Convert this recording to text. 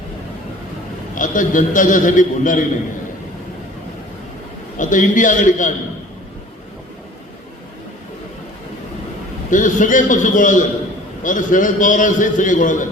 आता जनता त्यासाठी बोलणारी नाही आहे. आता इंडिया आघाडी काढली, त्याचे सगळे पक्ष गोळा झाले, कारण शरद पवारांसहित सगळे गोळा झाले.